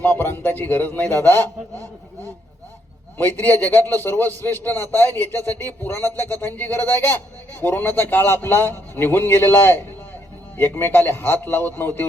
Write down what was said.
प्रांताची गरज नाही दादा. मैत्री या जगातलं सर्वश्रेष्ठ नातं आहे आणि याच्यासाठी पुराणातल्या कथांची गरज आहे का? कोरोनाचा काळ आपला निघून गेलेला आहे. एकमेकाले हात लावत नव्हते.